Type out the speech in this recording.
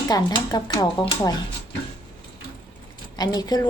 การทำกับข้าวของข่อย อันนี้คือ